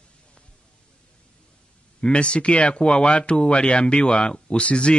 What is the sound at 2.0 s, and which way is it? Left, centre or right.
Speech, left.